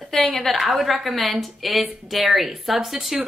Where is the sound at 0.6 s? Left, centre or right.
Centre.